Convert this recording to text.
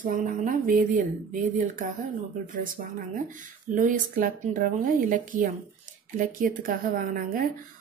வாங்கினாங்கன்னா வேதியியலுக்காக Nobel prize வாங்கினாங்க. Lewis கிளாக்ன்றவங்க இலக்கியத்துக்காக வாங்கினாங்க.